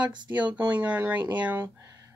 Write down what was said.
deal going on right now.